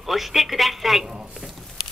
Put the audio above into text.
押してください。